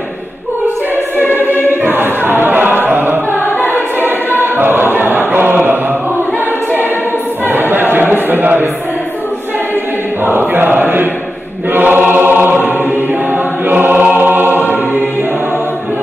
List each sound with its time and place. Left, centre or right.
1.3 s choir: right
3.4 s choir: left
4.0 s choir: right
7.4 s choir: right
10.2 s choir: right
14.0 s music: right